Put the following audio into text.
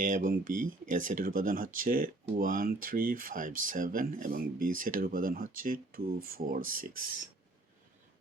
এবং বি। এ সেটের উপাদান হচ্ছে 1, 3, 5, 7 এবং বি সেটের উপাদান হচ্ছে 2, 4, 6।